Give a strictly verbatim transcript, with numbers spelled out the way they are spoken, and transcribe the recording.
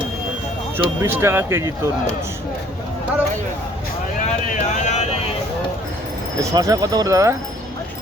চব্বিশ টাকা কেজি তরমুজ। এ শশা কত করে দাদা?